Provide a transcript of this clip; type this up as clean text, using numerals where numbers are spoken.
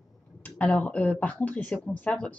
Alors, par contre, il se conserve.